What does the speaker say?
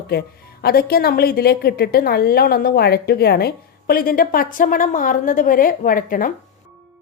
അതൊക്കെ നമ്മൾ ഇതിലേക്ക് ഇട്ടിട്ട് നല്ലോണം ഒന്ന് വഴറ്റുകയാണ്. അപ്പോൾ ഇതിന്റെ പച്ചമണം മാറുന്നത് വരെ വഴറ്റണം.